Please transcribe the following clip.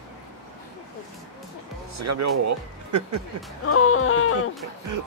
時間比較好。